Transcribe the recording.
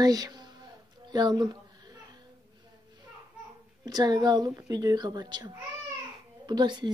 Ay, yandım. Bir tane daha alıp videoyu kapatacağım. Bu da siz.